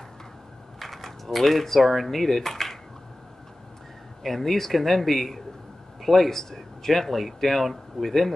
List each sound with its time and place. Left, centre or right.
0.7 s speech: centre
4.2 s speech: centre